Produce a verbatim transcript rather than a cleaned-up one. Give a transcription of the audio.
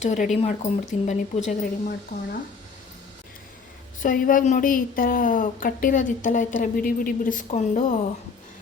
Ready ಮಾಡ್ಕೊಂಬಿಡ್ತೀನಿ ಬನ್ನಿ, ಪೂಜೆಗೆ ready ಮಾಡ್ಕೊಳ್ಳೋಣ. ಸೊ ಇವಾಗ ನೋಡಿ, ಈ ಥರ ಕಟ್ಟಿರೋದಿತ್ತಲ್ಲ, ಈ ಥರ ಬಿಡಿ ಬಿಡಿ ಬಿಡಿಸ್ಕೊಂಡು.